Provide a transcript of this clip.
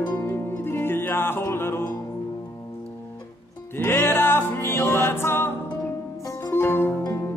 Der auf mir.